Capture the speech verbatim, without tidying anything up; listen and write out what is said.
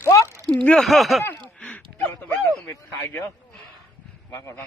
เนี่ย ตะเบ็ดตะเบ็ดขายเยอะ วางก่อนวาง.